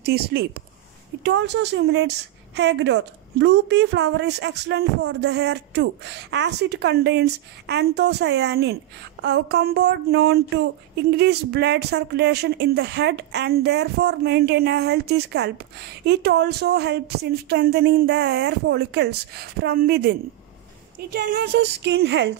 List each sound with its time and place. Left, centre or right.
0.0 s speech: right